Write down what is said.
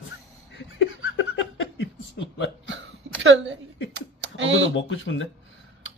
He doesn't like. 별로. 아, 근데 먹고 싶은데?